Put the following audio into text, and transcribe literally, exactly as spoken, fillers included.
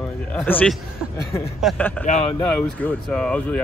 Is he? Yeah, no, it was good. So I was really.